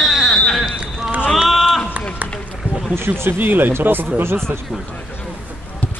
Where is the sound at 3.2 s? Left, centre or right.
Right.